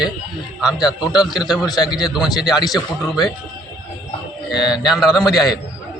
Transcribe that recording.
आमच्या टोटल तीर्थपूर शाखेचे 200 ते 250 कोटी रुपये ज्ञानराधामध्ये आहेत.